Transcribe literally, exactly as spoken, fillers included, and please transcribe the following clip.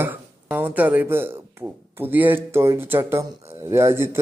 ഒന്നാമത്തെ അറിയിപ്പ്, പുതിയ തൊഴിൽ ചട്ടം രാജ്യത്ത്.